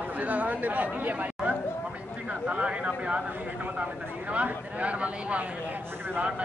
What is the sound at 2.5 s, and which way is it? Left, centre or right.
Speech, centre.